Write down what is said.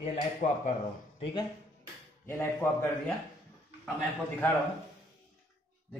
ये लाइट को ऑफ कर रहा हूँ, ठीक है। ये लाइट को ऑफ कर दिया। अब मैं आपको दिखा रहा हूँ।